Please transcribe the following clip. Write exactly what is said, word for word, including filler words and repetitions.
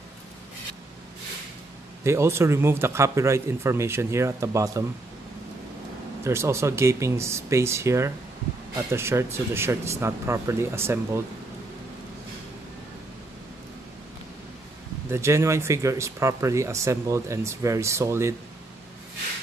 They also removed the copyright information here at the bottom. There's also a gaping space here at the shirt, so the shirt is not properly assembled. The genuine figure is properly assembled and it's very solid.